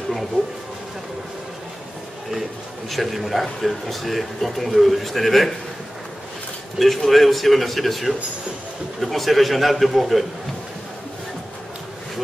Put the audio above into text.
Colombo et Michel Limoulin, qui est le conseiller du canton de Justin-Lévesque. Et je voudrais aussi remercier, bien sûr, le conseil régional de Bourgogne. Je